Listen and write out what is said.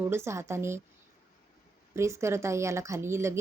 थोडंसं हाताने प्रेस करत आहे याला खाली. लगेच.